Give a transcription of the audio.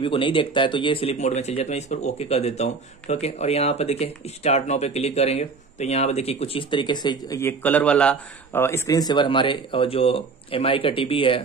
को नहीं देखता है तो ये स्लीप मोड में चल जाता है। मैं इस पर ओके कर देता हूँ, ठीक है। और यहाँ पर देखिए स्टार्ट now पे क्लिक करेंगे तो यहाँ पर देखिए कुछ इस तरीके से ये कलर वाला स्क्रीन सेवर हमारे जो MI का टीवी है।